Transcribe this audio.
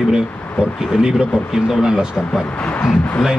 libro Por quién doblan las campanas. La